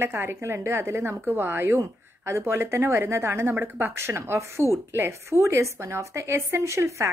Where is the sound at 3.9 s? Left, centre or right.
Right.